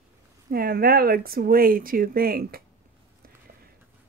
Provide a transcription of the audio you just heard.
And that looks way too pink.